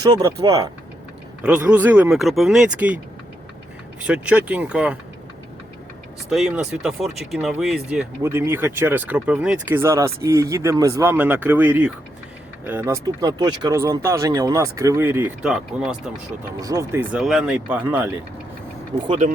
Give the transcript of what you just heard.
Що, братва? Розгрузили ми Кропивницький. Все чотенько. Стоїмо на світофорчикі на виїзді. Будемо їхати через Кропивницький зараз і їдемо ми з вами на Кривий Ріг. Наступна точка розвантаження у нас Кривий Ріг. Так, у нас там що там? Жовтий, зелений, погнали. Уходимо.